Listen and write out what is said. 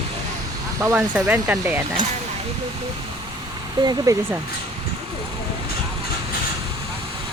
ป้าวันใส่แว่นกันแดดนะ เป็นยังคือเป็นจังซั่น